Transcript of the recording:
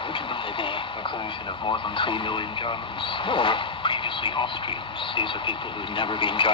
By the inclusion of more than 3 million Germans, or previously Austrians. These are people who'd never been Germans.